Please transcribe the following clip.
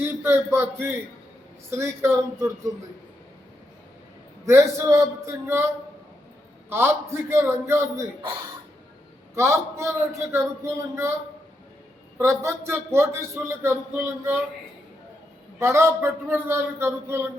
CPI party శ్రీకారం చుడుతుంది. దేశవ్యాప్తంగా ఆర్థిక రంగాన్ని కార్పొరేట్లకు అనుకూలంగా, ప్రపంచ కోటీశ్వరులకు అనుకూలంగా, బడా పెట్టుబడిదారులకు అనుకూలంగా.